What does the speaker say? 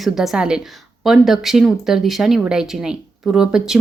सुद्धा चालेल, पण दक्षिण उत्तर दिशा निवडायची नाही. पूर्व पश्चिम.